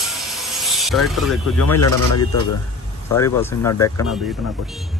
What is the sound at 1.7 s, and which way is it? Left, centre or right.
Speech, left.